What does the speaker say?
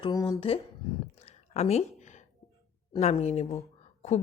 মধ্যে আমি নামিয়ে নেব। খুব।